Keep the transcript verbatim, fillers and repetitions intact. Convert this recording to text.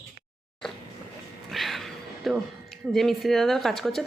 তো যে মিস্ত্রি দাদার কাজ করছে।